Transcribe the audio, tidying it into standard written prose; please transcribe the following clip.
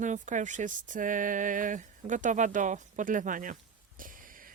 Gnojówka już jest gotowa do podlewania.